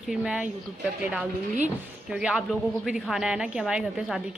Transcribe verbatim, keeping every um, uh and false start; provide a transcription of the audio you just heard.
फिर मैं यूट्यूब पे अपने डाल दूँगी, क्योंकि आप लोगों को भी दिखाना है ना कि हमारे घर पे शादी।